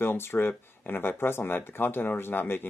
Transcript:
Filmstrip, and if I press on that, the content owner is not making